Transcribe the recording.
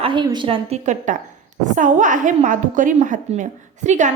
आहे विश्रांती कट्टा. सहावा आहे माधुकरी महात्म्य. श्री.